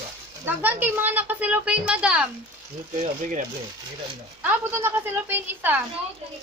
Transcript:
Daghan kay mga naka-cellophane, madam. Kayo, bigyan na, bigyan. Kita niyo. Ah, puto naka-cellophane isa.